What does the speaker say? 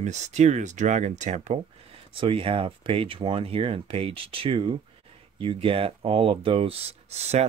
Mysterious Dragon Temple. So you have page 1 here and page 2. You get all of those sets.